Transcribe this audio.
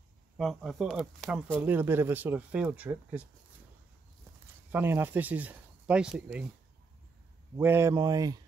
Well, I thought I'd come for a little bit of a sort of field trip because, funny enough, this is basically where my